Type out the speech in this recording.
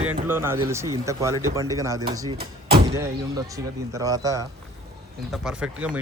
వేరియంట్లో నాకు తెలిసి ఇంత క్వాలిటీ బండిగా నాకు తెలిసి ఇదే అయ్యి ఉండొచ్చు. ఇక దీని తర్వాత ఇంత పర్ఫెక్ట్గా.